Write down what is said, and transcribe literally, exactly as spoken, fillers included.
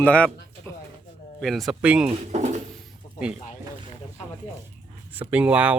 นะครับ เปลี่ยนสปริง นี่ สปริงวาล์ว